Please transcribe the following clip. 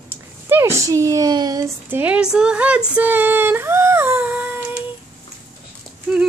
There she is. There's little Hudson. Hi.